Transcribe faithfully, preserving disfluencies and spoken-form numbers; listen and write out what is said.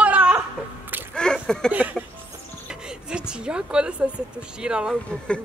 Znači, ja ko da sam se tuširala u.